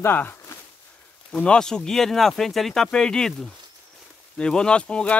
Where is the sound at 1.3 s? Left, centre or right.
Centre.